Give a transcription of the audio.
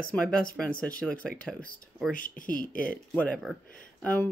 My best friend said she looks like toast, or he, it, whatever.